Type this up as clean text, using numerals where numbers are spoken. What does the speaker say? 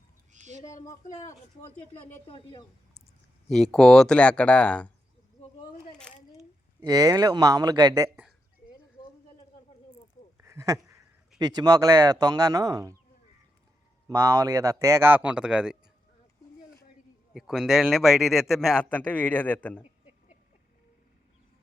ఏడారు మొక్కలే అసలు పూల చెట్లు అన్నీ ఎత్తి. ఈ కోతులు ఎక్కడ? గోగులు చల్లారండి? ఏం లేవు, మామూలు గడ్డే. ఏదో గోగులు చల్లాడు కనపడుతుంది మొక్క. పిచ్చి మొక్కలే తొంగాను, మామూలుగా ఏదో తీగ ఆకు ఉంటుంది కదా. ఈ కుందేళ్ళని బయటికి తెస్తే మేస్తంటే వీడియో తెస్తున్నా.